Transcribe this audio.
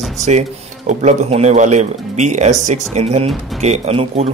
से उपलब्ध होने वाले BS6 ईंधन के अनुकूल।